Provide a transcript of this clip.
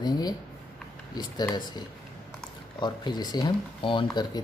देंगे इस तरह से, और फिर इसे हम ऑन करके।